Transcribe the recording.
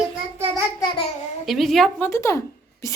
Emir yapmadı da. Bir